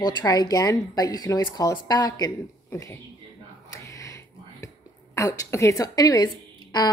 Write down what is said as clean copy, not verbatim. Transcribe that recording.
We'll try again, but you can always call us back. And okay. Ouch. Okay, so anyways,